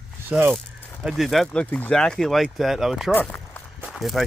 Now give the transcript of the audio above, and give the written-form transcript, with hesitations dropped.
So I did that. Looked exactly like that other truck. If I